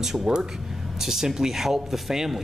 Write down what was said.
To work to simply help the family.